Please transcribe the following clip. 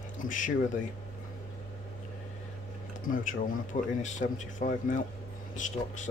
I'm sure the motor I want to put in is 75mm stock,